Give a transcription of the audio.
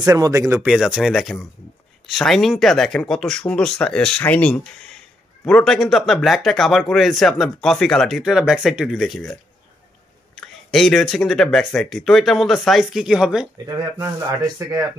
এর মধ্যে কিন্তু পেয়ে যাচ্ছেন। এই দেখেন শাইনিংটা দেখেন কত সুন্দর শাইনিং, পুরোটা কিন্তু আপনার ব্ল্যাকটা কাভার করে রয়েছে আপনার কফি কালারটি। এটা ব্যাক সাইডটা একটু দেখি ভাই। এই রয়েছে কিন্তু এটা ব্যাক সাইডটি। তো এটার মধ্যে সাইজ কি কি হবে? এটা ভাই আপনার হলো 28 থেকে।